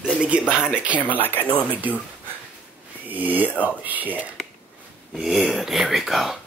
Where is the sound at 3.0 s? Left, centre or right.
Right.